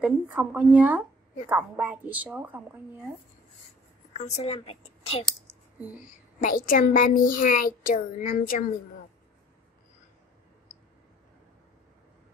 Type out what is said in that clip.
Tính không có nhớ, cộng 3 chữ số không có nhớ. Con sẽ làm bài tiếp theo. 732 trừ 511.